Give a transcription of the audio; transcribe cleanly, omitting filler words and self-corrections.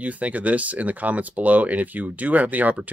You think of this in the comments below, and if you do have the opportunity